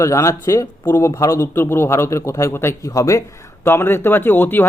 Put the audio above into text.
জানাচ্ছে পূর্ব ভারত, উত্তর পূর্ব ভারতের কোথায় কোথায় কী হবে। তো আমরা দেখতে পাচ্ছি অতি।